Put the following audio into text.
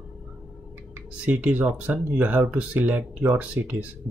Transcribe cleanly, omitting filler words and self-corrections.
Cities option, you have to select your cities.